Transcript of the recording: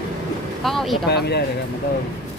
ต้องเอาอีกเหรอ ไปไม่ได้เลยครับมันต้อง